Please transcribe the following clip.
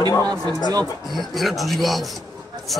Oli mwavu nnyo. Era tuli baavu.